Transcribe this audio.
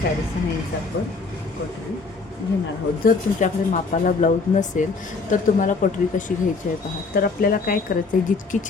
6.5 inch आपण कटोरी घेणार आहोत. जर तुमच्याकडे मापाला ब्लाऊज नसेल तर तुम्हाला कटोरी कशी घ्यायची आहे पहा. तर आपल्याला काय करायचं आहे, जितकी